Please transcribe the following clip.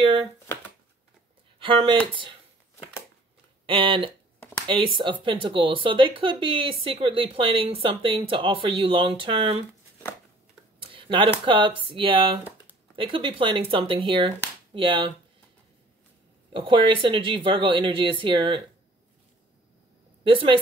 Here, Hermit, and Ace of Pentacles. So they could be secretly planning something to offer you long term. Knight of Cups, yeah. They could be planning something here. Yeah. Aquarius energy, Virgo energy is here. This may